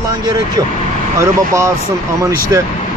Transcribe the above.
Gerek yok. Araba bağırsın aman işte.